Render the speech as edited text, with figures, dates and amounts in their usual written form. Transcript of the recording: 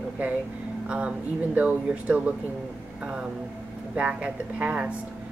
Okay? Even though you're still looking back at the past,